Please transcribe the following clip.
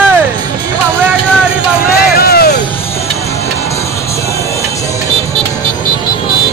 Đi vòng đi anh ơi, đi vòng đi.